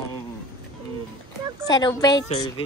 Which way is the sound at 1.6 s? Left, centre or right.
Centre.